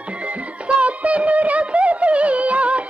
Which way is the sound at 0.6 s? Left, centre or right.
Right.